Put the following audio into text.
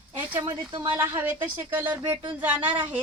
याच्यामध्ये तुम्हाला हवे तसे कलर भेटून जाणार आहेत.